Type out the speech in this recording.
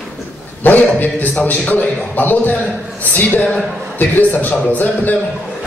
Moje obiekty stały się kolejno mamutem, sidem, tygrysem szablozębnym.